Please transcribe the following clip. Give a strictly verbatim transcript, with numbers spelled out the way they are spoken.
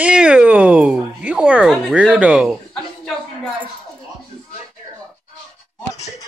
Ew, you are a I'm just joking. weirdo. I'm just joking, guys.